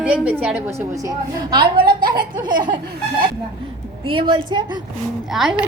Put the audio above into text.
দেখবে চেয়ারে বসে বসে। আমি বললাম তাহলে তুমি দিয়ে বলছে, আমি।